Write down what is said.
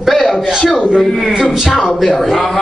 Bear children through childbearing.